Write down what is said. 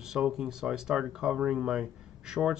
Soaking, so I started covering my shorts.